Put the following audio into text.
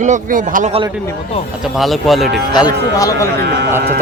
এগুলো একটু ভালো কোয়ালিটির নিব তো। আচ্ছা, ভালো কোয়ালিটির। একটু ভালো কোয়ালিটির নিব। আচ্ছা।